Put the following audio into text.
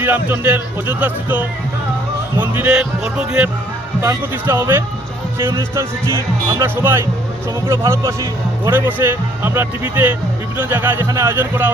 শ্রীরামচন্দ্রের অযোধ্যাস্থিত মন্দিরের গর্ভগৃহে প্রাণ প্রতিষ্ঠা হবে। সেই অনুষ্ঠান সূচি আমরা সবাই সমগ্র ভারতবাসী ঘরে বসে আমরা টিভিতে বিভিন্ন জায়গায় যেখানে আয়োজন করা।